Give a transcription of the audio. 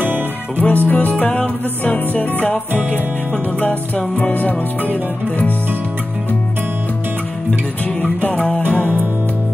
West Coast bound with the sunsets I forget when the last time was I was free like this. And the dream that I had.